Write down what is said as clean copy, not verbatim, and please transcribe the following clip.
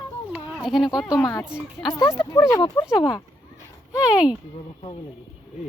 এখানে কত মাছ। আস্তে আস্তে পড়ে যাবা, পড়ে যাবা। হ্যাঁ।